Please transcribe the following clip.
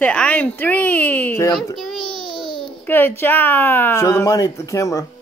Say, I'm 3. Say, I'm 3. Good job. Show the money to the camera.